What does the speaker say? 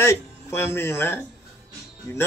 Hey, fanmi, man. You know.